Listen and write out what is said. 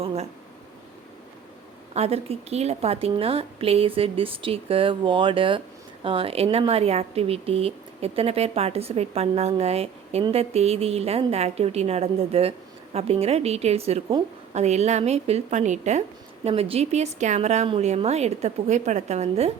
அதற்கு கீழே பார்த்தீங்கன்னா பிளேஸு, டிஸ்ட்ரிக்கு, வார்டு, என்ன மாதிரி ஆக்டிவிட்டி, எத்தனை பேர் பார்ட்டிசிபேட் பண்ணாங்க, எந்த தேதியில் இந்த ஆக்டிவிட்டி நடந்தது அப்படிங்கிற டீட்டெயில்ஸ் இருக்கும். அதை எல்லாமே ஃபில் பண்ணிவிட்டு நம்ம ஜிபிஎஸ் கேமரா மூலியமாக எடுத்த புகைப்படத்தை வந்து.